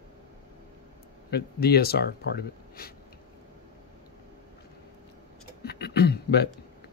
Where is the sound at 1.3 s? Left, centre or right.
Left.